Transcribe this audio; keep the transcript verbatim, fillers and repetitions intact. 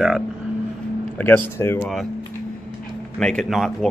That. I guess to uh, make it not look.